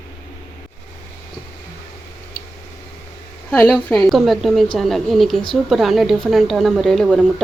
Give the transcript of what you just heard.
Hello friend, welcome back to my channel. இன்றைக்கி சூப்பரான டிஃப்ரெண்ட்டான முறையில் ஒரு முட்டை.